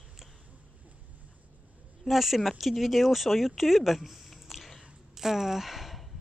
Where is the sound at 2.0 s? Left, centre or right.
Centre.